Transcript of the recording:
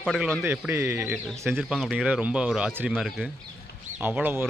ஏற்பாடுகள் வந்து எப்படி செஞ்சுருப்பாங்க அப்படிங்கிறது ரொம்ப ஒரு ஆச்சரியமாக இருக்குது. அவ்வளோ ஒரு.